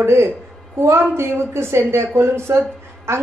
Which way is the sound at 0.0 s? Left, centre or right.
Right.